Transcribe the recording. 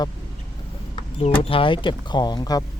ดูท้ายเก็บของครับ